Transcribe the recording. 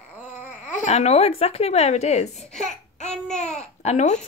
I know exactly where it is. I know it's